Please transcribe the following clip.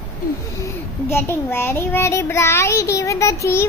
Getting very, very bright. Even the tree.